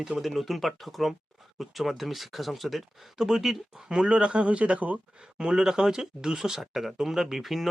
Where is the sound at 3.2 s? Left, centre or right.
Centre.